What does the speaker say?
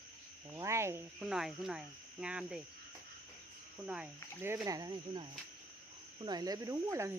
โอ้ยคุณหน่อยคุณหน่อย งามดิ คุณหน่อยเลื้อยไปไหนแล้วนี่คุณหน่อย คุณหน่อยเลื้อยไปดูแล้วนี่